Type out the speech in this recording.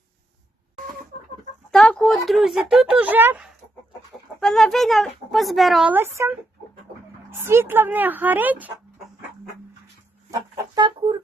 Так от, друзі, тут уже половина позбиралася. Світло в них горить. Та курка.